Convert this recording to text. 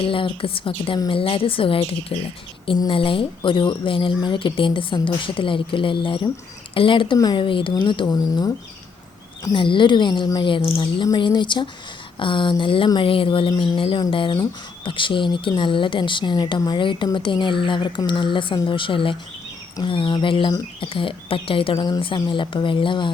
എല്ലാവർക്കും സ്വാഗതം. എല്ലാവരും സുഖമായിട്ടിരിക്കില്ലേ? ഇന്നലെ ഒരു വേനൽ മഴ കിട്ടിയതിന്റെ സന്തോഷത്തിലായിരിക്കുമല്ലേ എല്ലാവരും. എല്ലായിടത്തും മഴ പെയ്തു എന്ന് തോന്നുന്നു. നല്ലൊരു വേനൽ മഴയായിരുന്നു. നല്ല മഴയെന്ന് വെച്ചാൽ നല്ല മഴ, അതുപോലെ മിന്നലും ഉണ്ടായിരുന്നു. പക്ഷേ എനിക്ക് നല്ല ടെൻഷനാണ് കേട്ടോ. മഴ കിട്ടുമ്പോഴത്തേന് എല്ലാവർക്കും നല്ല സന്തോഷമല്ലേ? വെള്ളം ഒക്കെ പറ്റായി തുടങ്ങുന്ന സമയമല്ലേ. അപ്പോൾ വെള്ളം.